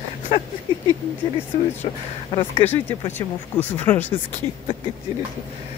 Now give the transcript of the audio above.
Интересует, что расскажите, почему вкус вражеский. Так интересно.